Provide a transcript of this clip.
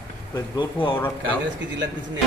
तो दो ठो औरत कांग्रेस के जिला अध्यक्ष ने।